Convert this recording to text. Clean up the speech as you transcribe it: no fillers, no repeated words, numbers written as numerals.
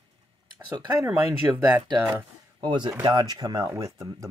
So it kind of reminds you of that, what was it Dodge come out with, the